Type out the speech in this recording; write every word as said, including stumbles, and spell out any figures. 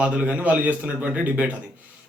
వాదులు కానీ వాళ్ళు చేస్తున్నటువంటి డిబేట్ అది.